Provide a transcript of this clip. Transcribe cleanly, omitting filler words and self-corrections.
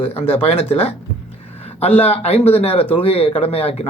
அந்த பயணத்தில் அல்லாஹ் 50 நேர தொழுகையை கடமையாக்கினான்.